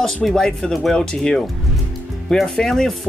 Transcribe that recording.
Whilst we wait for the world to heal. We are a family of